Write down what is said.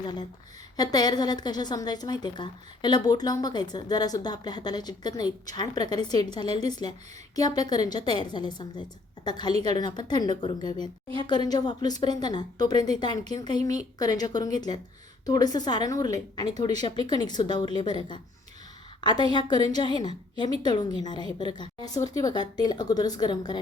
झाल्यात. ह्या तयार झाल्यात कशा समजायचं माहिती आहे का? ह्याला बोट लावून बघायचं, जरासुद्धा आपल्या हाताला चिटकत नाही. छान प्रकारे सेट झालेल्या दिसल्या की आपल्या करंज्या तयार झाल्या समजायचं. आता खाली काढून आपण थंड करून घेऊयात. ह्या करंज्या वापलूसपर्यंत ना तोपर्यंत इथं आणखीन काही मी करंज्या करून घेतल्यात. थोडंसं सारण उरले आणि थोडीशी आपली कणिकसुद्धा उरले बरं का. आता ह्या करंज्या आहे ना, ह्या मी तळून घेणार आहे बरं का. गॅसवरती बघा तेल अगोदरच गरम करायला.